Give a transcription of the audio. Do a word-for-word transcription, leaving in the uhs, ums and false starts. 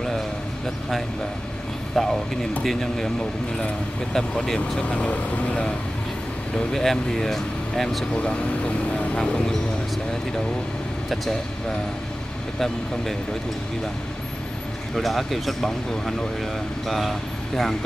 Là rất hay và tạo cái niềm tin cho người hâm mộ cũng như là quyết tâm có điểm trước Hà Nội, cũng như là đối với em thì em sẽ cố gắng cùng hàng phòng ngự sẽ thi đấu chặt chẽ và quyết tâm không để đối thủ ghi bàn. Đội đã kiểm soát bóng của Hà Nội và cái hàng.